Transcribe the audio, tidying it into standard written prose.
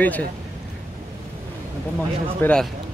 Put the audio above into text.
Vamos a esperar.